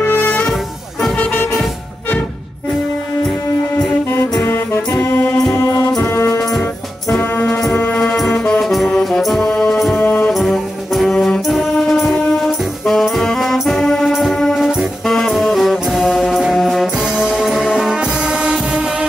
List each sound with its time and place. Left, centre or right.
0.0 s music: left
1.1 s vehicle: left
5.0 s music: left
5.6 s music: left
7.7 s music: left
8.3 s music: centre
9.9 s music: left
10.3 s brass instrument: centre